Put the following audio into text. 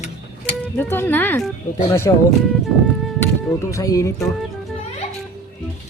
Luto na. Luto na siya oh. Luto sa init oh.